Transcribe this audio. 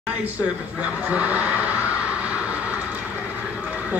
Serpents we having trouble.